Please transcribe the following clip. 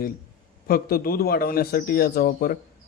फक्त दूध वाढवण्यासाठी याचा वापर.